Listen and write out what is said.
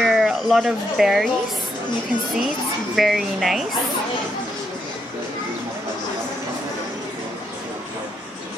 There are a lot of berries. You can see it's very nice.